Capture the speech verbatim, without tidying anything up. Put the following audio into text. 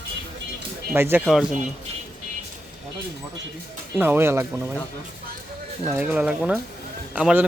ভাইজা খাওয়ার জন্য। না, ওই লাগবো না ভাই, না এগুলো লাগবো না আমার জন্য।